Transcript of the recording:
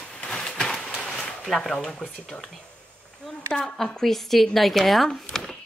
La provo in questi giorni. Giunta acquisti da Ikea.